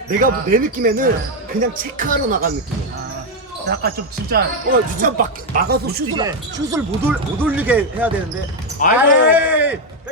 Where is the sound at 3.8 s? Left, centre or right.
Right.